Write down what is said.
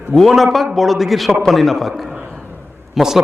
গুয়ো না পাক, বড় দিঘির সব পানি না পাক। মশলা।